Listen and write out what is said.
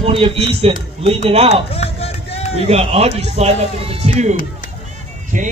20 of Easton leading it out. We got Augie sliding up into the 2.